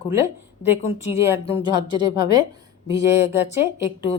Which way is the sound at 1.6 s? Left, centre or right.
Centre.